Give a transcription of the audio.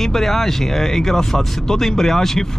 Embreagem, é engraçado, se toda embreagem